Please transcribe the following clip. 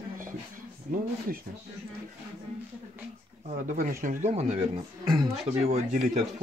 Ну, отлично. Давай начнем с дома, наверное, чтобы его отделить от